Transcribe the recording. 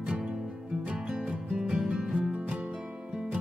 (no speech)